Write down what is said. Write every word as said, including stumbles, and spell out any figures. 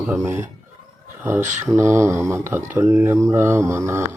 రమే సహస్రనామ తత్తుల్యం రామనామ.